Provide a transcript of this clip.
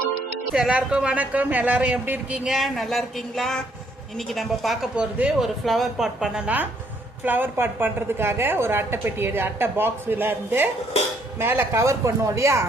எல்லாருக்கும் வணக்கம். எல்லாரும் எப்படி இருக்கீங்க? நல்லா இருக்கீங்களா? இன்னைக்கு நம்ம பார்க்க போகிறது ஒரு ஃப்ளவர் பாட் பண்ணலாம். ஃப்ளவர் பாட் பண்ணுறதுக்காக ஒரு அட்டைப்பெட்டி அட்டை பாக்ஸில் இருந்து மேலே கவர் பண்ணுவோம் இல்லையா?